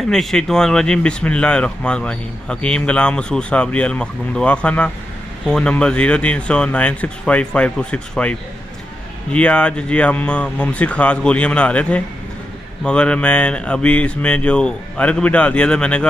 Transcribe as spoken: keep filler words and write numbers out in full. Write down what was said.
शैतानिर्रजीम बिस्मिल्लाहिर्रहमानिर्रहीम। हकीम गुलाम मसूद साबरी अल मखदूम दवाखाना, phone number zero तीन सौ nine six five five two six five। जी आज जी हम मुमसिक ख़ास गोलियां बना रहे थे, मगर मैं अभी इसमें जो अर्क भी डाल दिया था, मैंने कहा।